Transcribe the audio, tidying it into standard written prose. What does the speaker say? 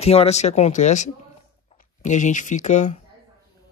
Tem horas que acontece e a gente fica.